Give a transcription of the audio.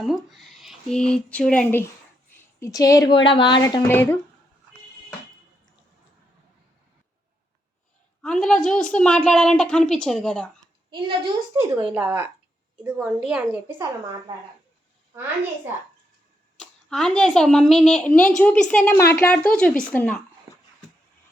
ఈ చూడండి, ఈ చైర్ కూడా వాడటం లేదు. అందులో చూస్తూ మాట్లాడాలంటే కనిపించదు కదా. ఇందులో చూస్తే ఇదిగో ఇలా ఇదిగోండి అని చెప్పేసి అలా మాట్లాడాలి. ఆన్ చేసా. ఆన్ చేసావు మమ్మీ. నేను చూపిస్తేనే మాట్లాడుతూ చూపిస్తున్నా.